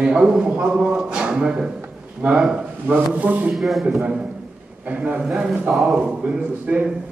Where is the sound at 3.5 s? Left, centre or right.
Centre.